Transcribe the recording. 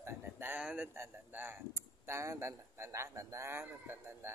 Tan, tan, tan, tan, tan, tan, tan, tan, tan, tan, tan, tan, tan, tan.